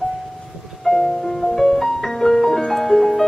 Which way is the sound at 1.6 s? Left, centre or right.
Centre.